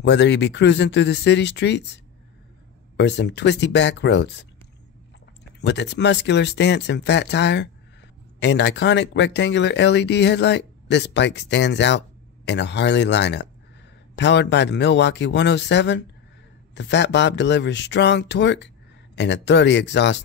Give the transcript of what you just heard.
Whether you be cruising through the city streets or some twisty back roads. With its muscular stance and fat tire and iconic rectangular LED headlight, this bike stands out in a Harley lineup. Powered by the Milwaukee 107, the Fat Bob delivers strong torque and a throaty exhaust.